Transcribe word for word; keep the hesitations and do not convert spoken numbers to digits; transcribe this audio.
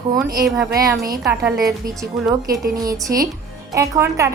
এখন এইভাবে আমি কাঁঠালের বিচিগুলো কেটে নিয়েছি। এখন।